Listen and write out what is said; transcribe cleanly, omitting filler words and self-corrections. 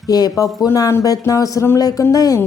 ఏ పప్పు నానబెట్టిన అవసరం లేకుండా.